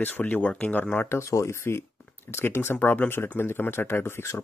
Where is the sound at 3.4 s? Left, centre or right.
Left.